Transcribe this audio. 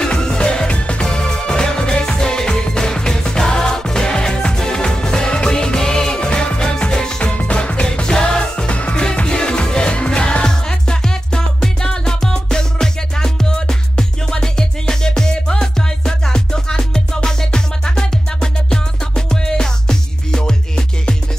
Whatever they say, they can't stop dance music. We need an FM station, but they just refuse it now. Extra, extra, read all about the reggae and good. You want the 80 and the people's choice. You got to admit, so all the time I talk like that one them can't stop away. DVONAKA.